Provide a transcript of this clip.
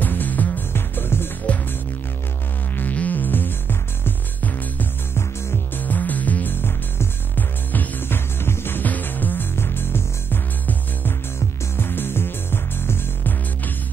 But it's important.